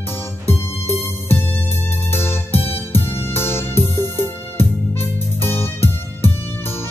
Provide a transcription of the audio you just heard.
(no speech)